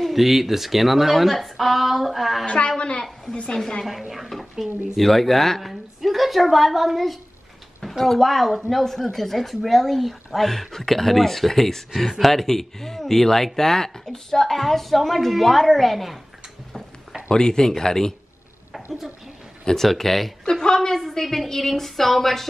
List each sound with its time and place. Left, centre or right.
0.0 s speech: centre
2.4 s a woman's voice: left
3.4 s speech: centre
4.1 s a woman's voice: centre
17.3 s speech: centre
18.7 s a sound: centre
19.6 s speech: centre